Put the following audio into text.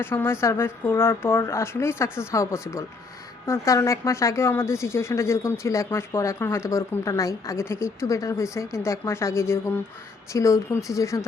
সময় সার্ভাইভ করার পর আসলেই সাকসেস হওয়া পসিবল। কারণ এক মাস আগেও আমাদের সিচুয়েশনটা যেরকম ছিল, এক মাস পর এখন হয়তো বা ওরকমটা নাই, আগে থেকে একটু বেটার হয়েছে, কিন্তু এক মাস আগে যেরকম ছিল ওইরকম সিচুয়েশন।